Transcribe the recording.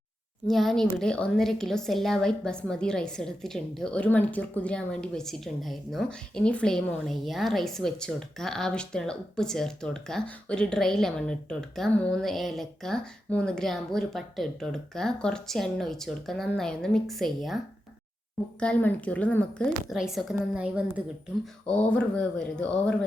ഞാനിവിടെ 1.5 kilo sella white basmati rice എടുത്തിട്ടുണ്ട്. 1 മണിക്കൂർ കുതിരാൻ വേണ്ടി വെച്ചിട്ടുണ്ടായിരുന്നു. ഇനി ഫ്ലെയിം ഓൺ ചെയ്യുക, റൈസ് വെച്ച് കൊടുക്കുക, ആവശ്യത്തിനുള്ള ഉപ്പ് ചേർത്ത് കൊടുക്കുക, ഒരു ഡ്രൈ ലെമൺ ഇട്ട് കൊടുക്കുക, 3 ഏലക്ക, 3 ഗ്രാമ്പു, ഒരു പട്ട ഇട്ട് കൊടുക്കുക, കുറച്ച് എണ്ണ ഒഴിച്ച് കൊടുക്കുക, നന്നായി ഒന്ന് മിക്സ് ചെയ്യുക. മുക്കാൽ മണിക്കൂറിൽ നമുക്ക് റൈസൊക്കെ നന്നായി വെന്ത് കിട്ടും. ഓവർ വേവരുത്. ഓവർ.